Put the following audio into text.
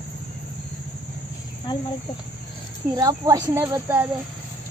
ಹಾಲು ಮಡಗ್ತಾರೆ. ಸಿರಾಪ್ ವಾಸನೆ ಬರ್ತದೆ.